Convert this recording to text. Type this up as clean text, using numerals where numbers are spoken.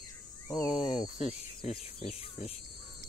Oh, fish, fish, fish, fish.